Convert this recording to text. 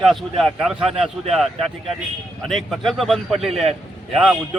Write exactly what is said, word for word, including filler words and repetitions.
असू द्या, कारखाने असू द्या, त्या ठिकाणी अनेक प्रकल्प बंद पडलेले आहेत. या उद्योग.